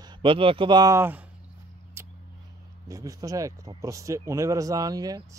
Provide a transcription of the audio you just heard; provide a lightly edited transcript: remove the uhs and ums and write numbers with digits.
Bude to taková, jak bych to řekl, no prostě univerzální věc.